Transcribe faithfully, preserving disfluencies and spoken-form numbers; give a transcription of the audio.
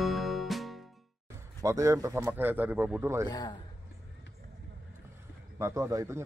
Berarti ya sama kayak Candi Borobudur lah ya. Ya. Nah, itu ada itunya.